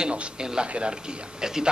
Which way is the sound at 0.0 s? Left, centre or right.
Right.